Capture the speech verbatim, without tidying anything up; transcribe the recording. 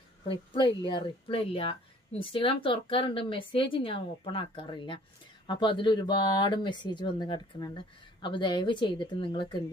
Reply ഇല്ല, reply ഇല്ല. Instagram തുറക്കാറുണ്ട്, message ഞാൻ ഓപ്പൺ ആക്കാറില്ല. അപ്പോൾ അതിലൊരുപാട് മെസ്സേജ് വന്ന് കിടക്കുന്നുണ്ട്. അപ്പോൾ ദയവ് ചെയ്തിട്ട് നിങ്ങളൊക്കെ എന്ത്